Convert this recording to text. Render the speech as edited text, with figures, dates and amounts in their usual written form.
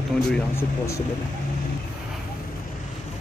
हूँ जो यहाँ से पॉसिबल है।